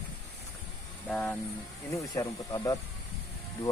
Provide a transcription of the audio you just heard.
Dan ini usia rumput odot.